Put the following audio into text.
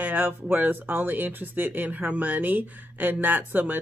Was only interested in her money and not so much.